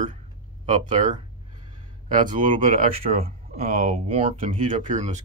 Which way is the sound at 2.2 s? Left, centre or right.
Centre.